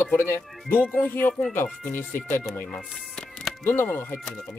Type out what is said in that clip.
これね、同梱品を今回は確認していきたいと思います。どんなものが入ってるのか。